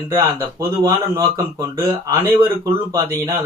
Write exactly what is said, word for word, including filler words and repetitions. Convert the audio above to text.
என்ற அந்த பொதுவான நோக்கம் கொண்டு அனைவருக்குள்ளும் பார்த்தீங்கன்னா.